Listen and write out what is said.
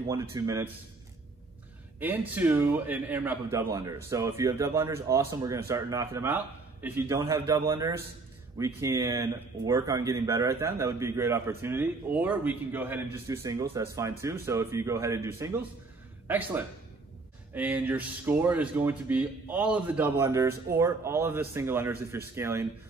1 to 2 minutes into an AMRAP of double unders. So if you have double unders, awesome, we're gonna start knocking them out. If you don't have double unders, we can work on getting better at them. That would be a great opportunity. Or we can go ahead and just do singles, that's fine too. So if you go ahead and do singles, excellent. And your score is going to be all of the double unders or all of the single unders if you're scaling.